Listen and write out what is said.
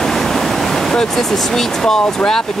Folks, this is Sweets Falls Rapid.